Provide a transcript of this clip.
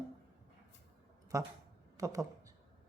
Pop, pop, pop.